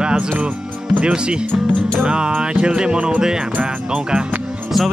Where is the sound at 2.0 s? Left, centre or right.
Right.